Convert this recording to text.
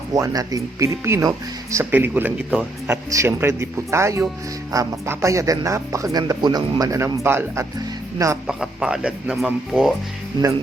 Kapwa natin Pilipino sa pelikulang ito. At siyempre, di po tayo mapapayagan. Napakaganda po ng Mananambal at napakapalad naman po ng